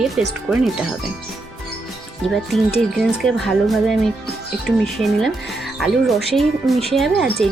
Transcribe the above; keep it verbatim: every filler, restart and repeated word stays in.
Paste করে নিতে হবে। এবার তিনটে ইনগ্রিডিয়েন্টসকে ভালোভাবে আমি একটু মিশিয়ে নিলাম। আলুর রসেই মিশে যাবে আর যে।